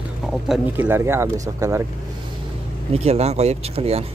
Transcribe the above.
Olti nikellarga, облицовка lar nikeldan qo'yib chiqilgan.